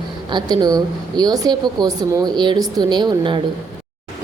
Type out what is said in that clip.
అతను యోసేపు కోసము ఏడుస్తూనే ఉన్నాడు.